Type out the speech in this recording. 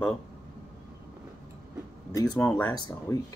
These won't last all week.